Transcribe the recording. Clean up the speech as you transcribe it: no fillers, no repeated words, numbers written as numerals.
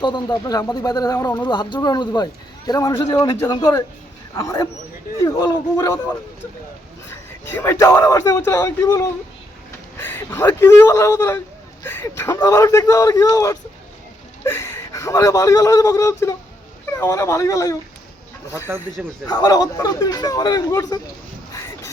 তদন্ত আপনার সাংবাদিক ভাইদের কাছে আমার অনুরোধ, হাত জোড় করে অনুরোধ ভাই, এরা মানুষের যেভাবে নির্যাতন করে, আমার কি বলবো, কুকুরের কথা বলা হচ্ছে কি ভাই, আমার বাড়তে হচ্ছে না, আমি কি বলবো, আমার কিছুই বলার মতো নাই। ঠান্ডা মানুষ দেখতে আমার কীভাবে পারছে, আমার বাড়ি বেলা বকরা হচ্ছিল, আমার বাড়ি বেলাই হত্যার উদ্দেশ্যে করছে, আমার হত্যার উদ্দেশ্যে আমার এরকম করছে।